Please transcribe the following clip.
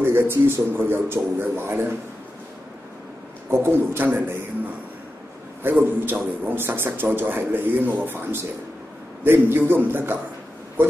你嘅資訊，佢有做嘅話咧，個功勞真係你啊嘛！喺個宇宙嚟講，實實在在係你啊嘛個反射，你唔要都唔得㗎。嗰